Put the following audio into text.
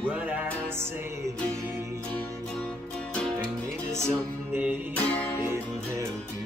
What I say, and maybe someday it'll help you.